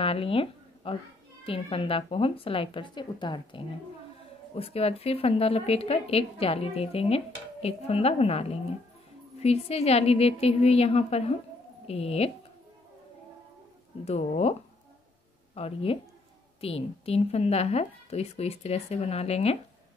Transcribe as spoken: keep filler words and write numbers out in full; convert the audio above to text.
लिए और तीन फंदा को हम सिलाई पर से उतार देंगे। उसके बाद फिर फंदा लपेट कर एक जाली दे देंगे, एक फंदा बना लेंगे। फिर से जाली देते हुए यहाँ पर हम एक, दो और ये तीन, तीन फंदा है तो इसको इस तरह से बना लेंगे।